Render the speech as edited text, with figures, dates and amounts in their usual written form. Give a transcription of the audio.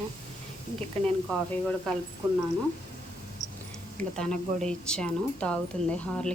ఇంక ఇక్కడ నేను కాఫీ కూడా కలుపుకున్నాను. ఇంకా తనకు కూడా ఇచ్చాను, తాగుతుంది. హార్లిక్స్.